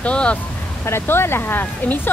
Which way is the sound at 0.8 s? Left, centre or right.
Left.